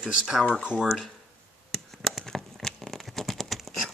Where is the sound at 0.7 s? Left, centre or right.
Centre.